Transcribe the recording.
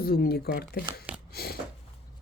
Розумні карти.